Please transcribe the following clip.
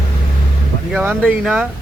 இங்கே வந்தீங்கன்னா.